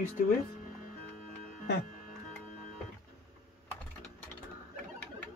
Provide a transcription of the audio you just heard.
Used to it?